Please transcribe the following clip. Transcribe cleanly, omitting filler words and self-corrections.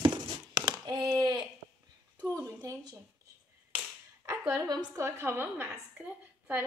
Tudo, entende, gente? Agora vamos colocar uma máscara para